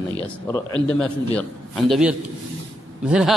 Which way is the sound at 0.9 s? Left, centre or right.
Centre.